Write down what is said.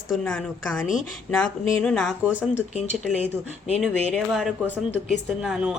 కానీ నేను నా కోసం దుఃఖించటలేదు, నేను వేరే వారి కోసం దుఃఖిస్తున్నాను.